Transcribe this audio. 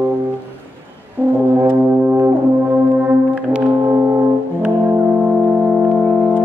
(no speech)